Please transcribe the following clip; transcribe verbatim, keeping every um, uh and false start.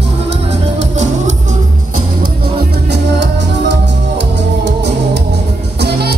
Por darme gusto, gusto, gusto me estoy quedando.